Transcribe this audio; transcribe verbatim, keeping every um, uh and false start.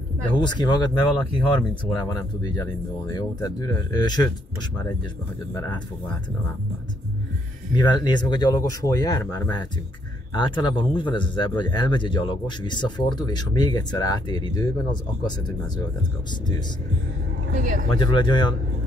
De húzd ki magad, mert valaki harminc órában nem tud így elindulni, jó? Tehát dühös, ö, sőt, most már egyesbe hagyod, mert át fog váltani a lámpát. Mivel nézd meg, a gyalogos hol jár, már mehetünk. Általában úgy van ez az zebra, hogy elmegy a gyalogos, visszafordul, és ha még egyszer átér időben, az akkor azt jelenti, hogy már zöldet kapsz, tűz. Igen. Magyarul egy olyan.